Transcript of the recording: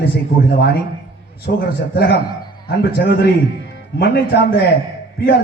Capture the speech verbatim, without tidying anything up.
இசை கோகிலவாணி சோகரச திலகம் அன்பு சகோதரி மண்ணை சார்ந்த பி ஆர்.